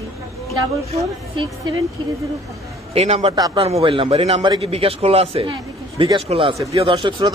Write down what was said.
4467305। এই নাম্বারটা আপনার মোবাইল নাম্বার। এই নাম্বারে কি বিকাশ খোলা আছে? হ্যাঁ, বিকাশ। বিকাশ খোলা আছে। প্রিয় দর্শক শ্রোতা।